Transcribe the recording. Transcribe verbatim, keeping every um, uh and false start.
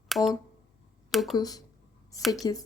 on, dokuz, sekiz.